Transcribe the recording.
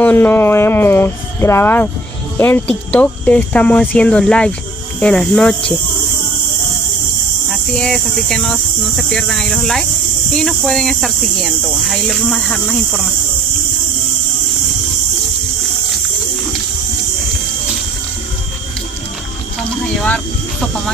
No hemos grabado. En TikTok estamos haciendo live en las noches. Así es, así que no se pierdan ahí los likes y nos pueden estar siguiendo. Ahí les vamos a dejar más información. Vamos a llevar sopa.